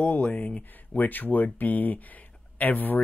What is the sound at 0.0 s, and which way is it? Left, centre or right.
Speech, left.